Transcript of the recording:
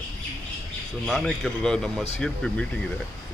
So ನಾನೇ ಕೆಲವು ನಮ್ಮ CLP meeting ಇದೆ.